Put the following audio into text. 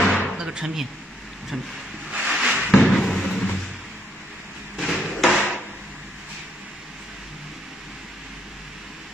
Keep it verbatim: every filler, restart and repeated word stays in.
那个成品，成品。